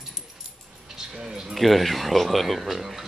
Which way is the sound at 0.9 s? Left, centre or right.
Centre.